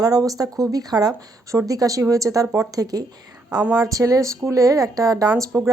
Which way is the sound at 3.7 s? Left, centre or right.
Right.